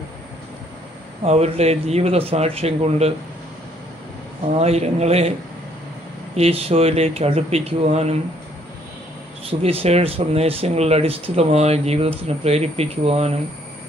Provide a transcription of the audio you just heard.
അവരുടെ ജീവിത സാക്ഷ്യം കൊണ്ട് ആയിരങ്ങളെ ഈശോയിലേക്ക് അടുപ്പിക്കുവാനും സുവിശേഷ സന്ദേശങ്ങളിൽ അടിസ്ഥിതമായ ജീവിതത്തിന് പ്രേരിപ്പിക്കുവാനും.